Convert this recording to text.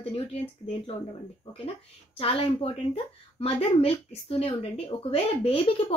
Nutrients దేంట్లో ఉండవండి, ఓకేనా? చాలా important. Mother milk ఇస్తూనే ఉండండి. ఒకవేళ బేబీకి